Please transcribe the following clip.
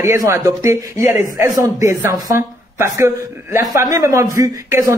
Elles ont adopté, elles ont des enfants. Parce que la famille même a vu qu'elles ont